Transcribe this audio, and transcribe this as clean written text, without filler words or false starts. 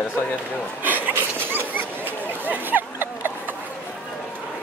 That's all you have to do.